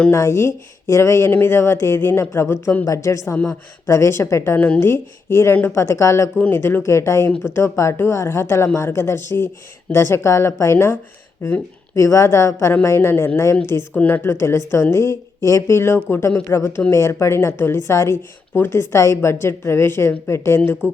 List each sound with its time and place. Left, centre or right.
0.1 s speech: left
6.5 s speech: left
13.9 s speech: centre
20.8 s music: left